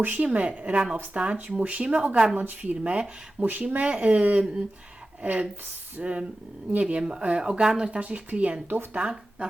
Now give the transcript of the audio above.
Musimy rano wstać, musimy ogarnąć firmę, musimy, nie wiem, ogarnąć naszych klientów, tak?